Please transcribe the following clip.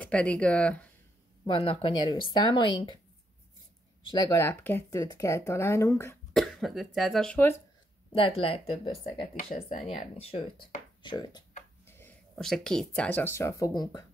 Itt pedig vannak a nyerő számaink, és legalább kettőt kell találnunk az 500-ashoz, de hát lehet több összeget is ezzel nyerni, sőt. Most egy 200-assal fogunk.